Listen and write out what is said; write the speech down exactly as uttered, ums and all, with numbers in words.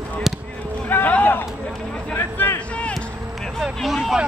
Kurwa!